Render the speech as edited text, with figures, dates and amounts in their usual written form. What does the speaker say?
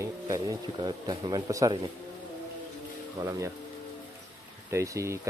Kayaknya juga udah lumayan besar ini kolamnya. Ada isi.